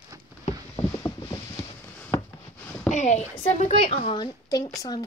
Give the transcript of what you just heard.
Okay, so my great aunt thinks I'm